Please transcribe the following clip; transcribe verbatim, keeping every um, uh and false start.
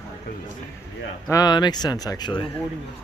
Yeah. Oh, that makes sense actually.